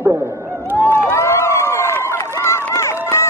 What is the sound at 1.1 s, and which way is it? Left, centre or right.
Run, left.